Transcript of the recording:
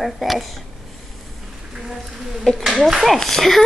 Fish. It's a real fish.